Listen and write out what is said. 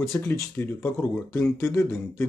Циклически идет по кругу. Тын ты ды дын ты.